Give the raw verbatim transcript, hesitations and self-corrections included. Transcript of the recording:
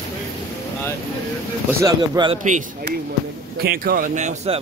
All right. What's up, good brother? Peace. How you, my nigga? Can't call it, man. What's up?